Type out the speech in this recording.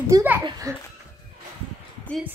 Do that.